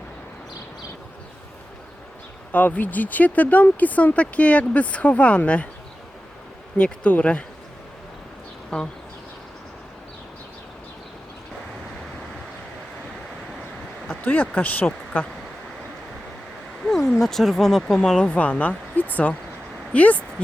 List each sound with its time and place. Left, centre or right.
2.5 s speech: left
6.7 s speech: centre
8.7 s speech: centre
14.1 s speech: left
16.8 s speech: centre
18.3 s speech: left